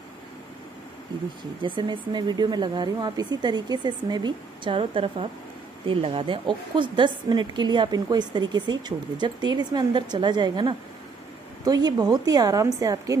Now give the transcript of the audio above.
ये देखिए जैसे मैं इसमें वीडियो में लगा रही हूँ, आप इसी तरीके से इसमें भी चारों तरफ आप तेल लगा दें और कुछ 10 मिनट के लिए आप इनको इस तरीके से ही छोड़ दें। जब तेल इसमें अंदर चला जाएगा ना तो ये बहुत ही आराम से आपके